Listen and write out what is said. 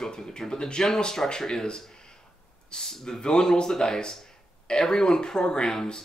Go through the turn. But the general structure is the villain rolls the dice, everyone programs.